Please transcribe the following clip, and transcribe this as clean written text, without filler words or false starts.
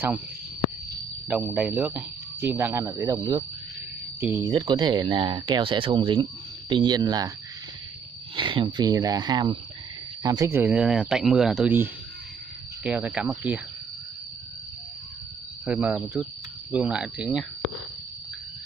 Xong, đồng đầy nước này, chim đang ăn ở dưới đồng nước thì rất có thể là keo sẽ không dính. Tuy nhiên là vì là ham thích rồi nên là tạnh mưa là tôi đi. Keo tôi cắm ở kia, hơi mờ một chút, zoom lại tí nhá.